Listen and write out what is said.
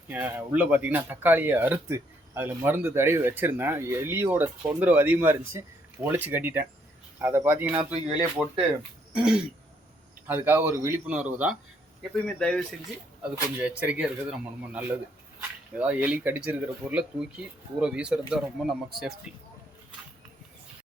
உள்ளே பார்த்தீங்கன்னா தக்காளியை அறுத்து அதில் மருந்து தடவி வச்சுருந்தேன். எலியோட தொந்தரவு அதிகமாக இருந்துச்சு, ஒழிச்சு கட்டிட்டேன். அதை பார்த்தீங்கன்னா தூக்கி வெளியே போட்டு, அதுக்காக ஒரு விழிப்புணர்வு தான். எப்பயுமே தயவு செஞ்சு அது கொஞ்சம் எச்சரிக்கையாக இருக்கிறது ரொம்ப ரொம்ப நல்லது. ஏதாவது எலி கடிச்சிருக்கிற பொருளை தூக்கி தூர வீசுறது தான் ரொம்ப நமக்கு சேஃப்டி.